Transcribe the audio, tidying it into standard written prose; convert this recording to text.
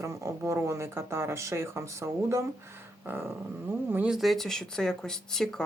Оборони Катара Шейхом Саудом. Ну, мені здається, що це якось цікаво.